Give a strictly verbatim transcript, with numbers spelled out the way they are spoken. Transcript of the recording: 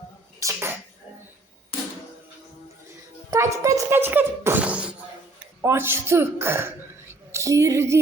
Çık. Kaç kaç kaç kaç. Açtık. Girdik.